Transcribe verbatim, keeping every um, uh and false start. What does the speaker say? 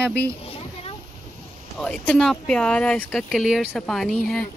अभी। और इतना प्यारा इसका क्लियर सा पानी है।